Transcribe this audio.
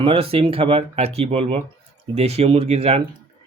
আমারও সেম খাবার, আর কি বলবো, দেশীয় মুরগির রান।